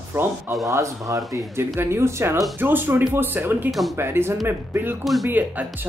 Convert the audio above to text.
From आवाज भारती, जिनका news channel जोश 24/7 के कंपैरिजन में बिल्कुल भी अच्छा।